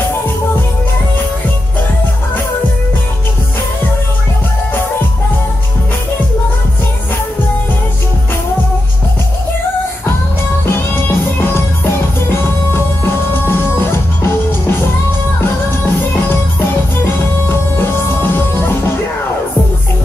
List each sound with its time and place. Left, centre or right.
10.7 s music: left
17.0 s music: left